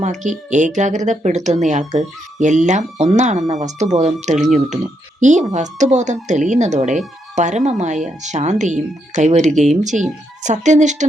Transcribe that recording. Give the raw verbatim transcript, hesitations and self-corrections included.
ഏകാഗ്രതപ്പെടുത്തുന്നയാൾക്ക് എല്ലാം ഒന്നാണെന്ന വസ്തുബോധം തെളിഞ്ഞുകിട്ടുന്നു. ഈ വസ്തുബോധം തെളിയുന്നതോടെ പരമമായ ശാന്തിയും കൈവരുകയും ചെയ്യും. സത്യനിഷ്ഠ.